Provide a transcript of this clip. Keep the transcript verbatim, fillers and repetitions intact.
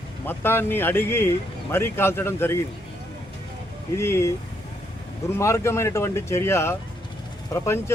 మతాన్ని అడిగి మరీ కాల్చడం జరిగింది. ఇది దుర్మార్గమైనటువంటి చర్య. ప్రపంచ.